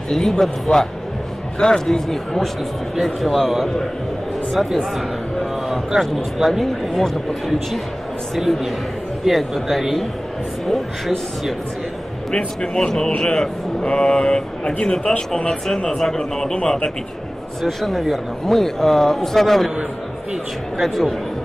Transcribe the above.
Либо два. Каждый из них мощностью 5 киловатт. Соответственно, каждому теплообменнику можно подключить в среднем 5 батарей по 6 секций. В принципе, можно уже один этаж полноценно загородного дома отопить. Совершенно верно. Мы устанавливаем печь, котел.